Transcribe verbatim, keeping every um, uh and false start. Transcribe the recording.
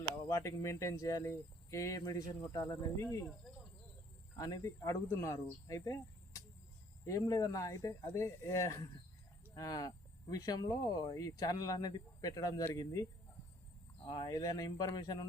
వాటికి మెయింటైన్ చేయాలి, ఏ ఏ మెడిసిన్ కొట్టాలనేది అనేది అడుగుతున్నారు. అయితే ఏం లేదన్న, అయితే అదే ఏ, ఆ, విషయంలో ఈ ఛానల్ అనేది పెట్టడం జరిగింది. ఆ, ఏదైనా ఇన్ఫర్మేషన్.